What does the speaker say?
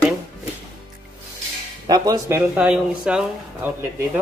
Tapos, meron tayong isang outlet dito.